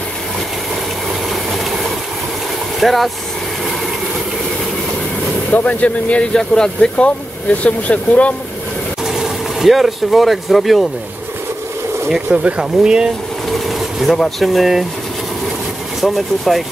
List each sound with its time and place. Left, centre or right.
2.8 s speech: centre
5.5 s speech: left
9.0 s speech: centre
12.1 s speech: centre
13.5 s vehicle: centre
14.4 s speech: centre
16.0 s speech: centre